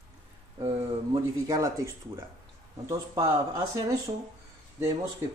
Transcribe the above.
Modificar la textura. Entonces, para hacer eso, tenemos que